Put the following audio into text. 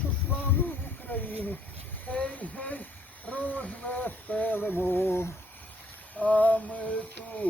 Славну Україну, гей, гей, розвеселимо. А ми ту.